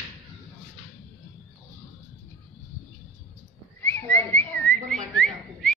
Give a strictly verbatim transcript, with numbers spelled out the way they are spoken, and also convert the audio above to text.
ઉપર માટી નાખું.